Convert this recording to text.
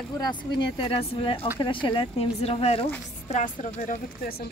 Góra słynie teraz w okresie letnim z rowerów, z tras rowerowych, które są.